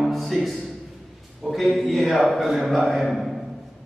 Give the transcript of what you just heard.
6। Okay, ये है आपका लैम्डा एम।